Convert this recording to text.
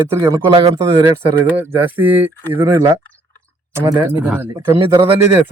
ರೈತರಿಗೆ ಅನುಕೂಲ ಆಗಂತದ್ದು rate sir ಇದು. ಜಾಸ್ತಿ ಇದೂ ಇಲ್ಲ, ಆಮೇಲೆ ಕಮ್ಮಿ ದರದಲ್ಲಿ ಇದೆ.